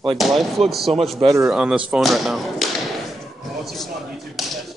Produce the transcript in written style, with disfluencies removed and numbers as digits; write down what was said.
Like, life looks so much better on this phone right now.